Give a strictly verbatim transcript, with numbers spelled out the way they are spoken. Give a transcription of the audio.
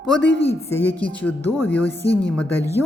Подивіться, які чудові осінні медальйони.